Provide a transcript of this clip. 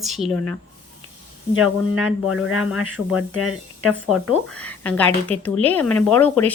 ছিল না। জগন্নাথ, বলরাম আর সুভদ্রার একটা ফটো গাড়িতে তুলে, মানে বড় করে।